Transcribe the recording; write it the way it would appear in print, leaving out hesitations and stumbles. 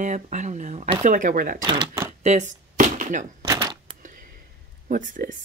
I don't know. I feel like I wear that tone. This, no. What's this?